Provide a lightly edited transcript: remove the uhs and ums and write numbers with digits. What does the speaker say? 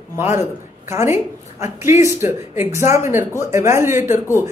మారదు. కానీ అట్లీస్ట్ ఎగ్జామినర్కు, ఎవాల్యుయేటర్కు